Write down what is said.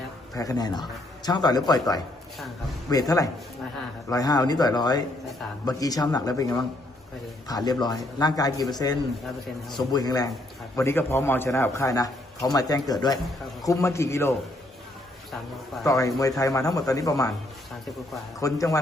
แพ้คะแนนเหรอ ชั่งต่อยหรือปล่อยต่อย ชั่งครับ เวทเท่าไหร่ 105ครับ 105วันนี้ต่อย100 103 เมื่อกี้ชั่งน้ำหนักแล้วเป็นไงบ้าง พอดี ผ่านเรียบร้อย ร่างกายกี่เปอร์เซ็นต์ 100%ครับ สมบูรณ์แข็งแรง ครับ วันนี้ก็พร้อมเอาชนะกับค่ายนะ พร้อมมาแจ้งเกิดด้วย ครับผม คุมมากี่กิโล 3 โลกว่า ต่อยมวยไทยมาทั้งหมดตอนนี้ประมาณ 30 กว่า คนจังหวัด